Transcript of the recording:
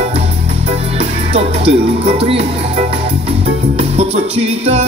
To tylko trik. Po co ci ta